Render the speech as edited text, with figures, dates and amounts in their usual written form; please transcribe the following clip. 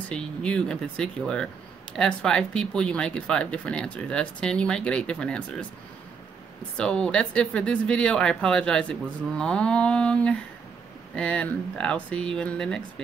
To you in particular. Ask 5 people, you might get 5 different answers. Ask 10, you might get 8 different answers. So that's it for this video. I apologize it was long, and I'll see you in the next video.